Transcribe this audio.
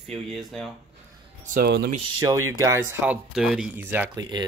Few years now. So let me show you guys how dirty exactly it